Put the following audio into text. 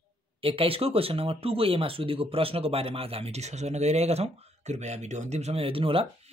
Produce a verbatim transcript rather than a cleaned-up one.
एक्काइसको question number टूको एमा सोधेको प्रश्नको बारेमा आज हामी डिस्कस गर्न गइरहेका छौँ। कृपया भिडियो अन्तिमसम्म हेरिदिनु होला।